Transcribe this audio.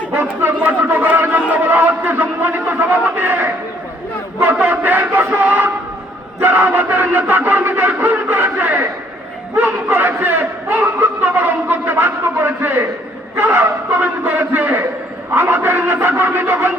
বক্তব্য ছোট করার জন্য বলা হচ্ছে, সম্মানিত সভাপতি, গত 1.5 দশক যারা আমাদের নেতা কর্মীদের খুন করেছে, গুম করেছে, পঙ্গুত্ব বরণ করতে বাধ্য করেছে, কারান্তরণ করেছে, আমাদের নেতা কর্মী যখন